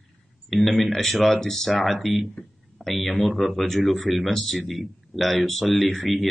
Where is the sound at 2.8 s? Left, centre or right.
Centre.